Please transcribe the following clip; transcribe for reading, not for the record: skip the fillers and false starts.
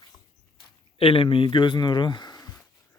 El emeği, göz nuru.